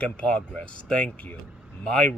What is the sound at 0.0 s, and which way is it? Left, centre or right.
Speech, left.